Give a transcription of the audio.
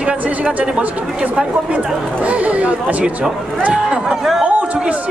3시간짜리 멋있게 계속 할 겁니다. 아시겠죠? 자, 저기.